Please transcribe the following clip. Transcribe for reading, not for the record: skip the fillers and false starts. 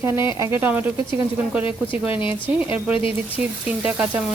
এখানে একটা টমেটোকে চিকন চিকন করে কুচি করে নিয়েছি। এরপরে দিয়ে দিচ্ছি 3টা কাঁচামরিচ।